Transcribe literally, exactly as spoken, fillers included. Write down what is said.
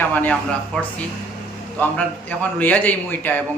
মানে আমরা করছি। তো আমরা এখন লইয়া যাইমু এটা এবং।